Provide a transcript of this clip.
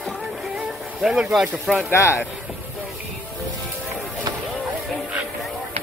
That looked like a front dive.